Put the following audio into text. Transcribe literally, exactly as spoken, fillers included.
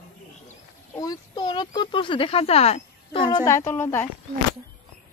ওই তলত ক'ত পৰিছে দেখা যায়? তলত আয়, তলত আয়। নাযায়।